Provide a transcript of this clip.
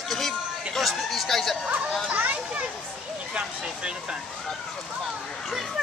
We've got to split these guys up. You can't see through the fence.